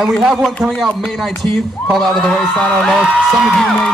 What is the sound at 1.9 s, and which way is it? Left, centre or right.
Speech, centre.